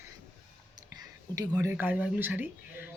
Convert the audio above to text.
উঠে ঘরের কাজ বাজগুলো সারি।